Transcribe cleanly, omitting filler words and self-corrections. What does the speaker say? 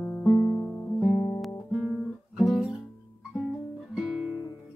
(no speech)